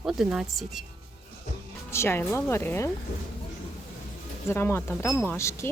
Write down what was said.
11. Чай Ловаре з ароматом ромашки.